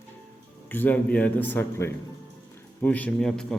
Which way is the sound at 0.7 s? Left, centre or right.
Centre.